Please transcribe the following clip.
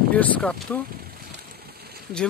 Бир скаттуу.